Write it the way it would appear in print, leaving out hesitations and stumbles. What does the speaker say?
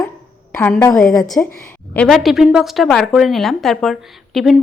ঠান্ডা হয়ে গেছে। এবার টিফিন বক্সটা বার করে নিলাম। তারপর টিফিন